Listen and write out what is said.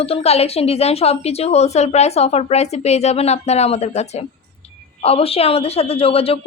নতুন collection, design সব কিছু wholesale price, offer প্রাইসে পেয়ে যাবেন আপনারা আমাদের কাছে। অবশ্যই আমাদের সাথে যোগাযোগ।